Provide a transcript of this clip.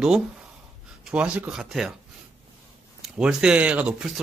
좋아하실 것 같아요. 월세가 높을수록.